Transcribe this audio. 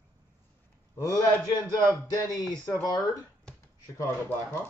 Legends of Denis Savard, Chicago Blackhawks.